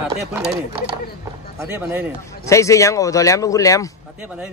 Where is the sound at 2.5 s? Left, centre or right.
Centre.